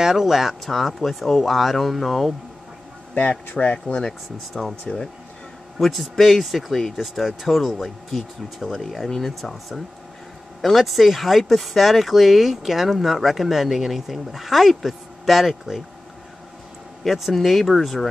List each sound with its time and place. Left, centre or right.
0.0 s speech: centre
3.2 s speech: left
4.6 s speech: centre
5.8 s speech: centre
17.0 s speech: centre